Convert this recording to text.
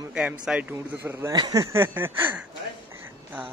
M side ढूंढते फिर रहे हैं। हाँ।